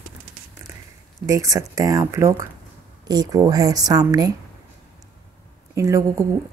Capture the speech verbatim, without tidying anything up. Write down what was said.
देख सकते हैं आप लोग, एक वो है सामने। इन लोगों को।